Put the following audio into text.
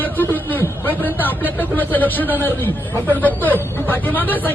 एकजूट होत नाही तोपर्यंत आपल्याकडे कुणाचं लक्ष जाणार नाही. आपण बघतो, मी पाठीमागे.